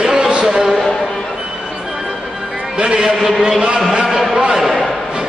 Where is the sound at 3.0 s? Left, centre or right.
Centre.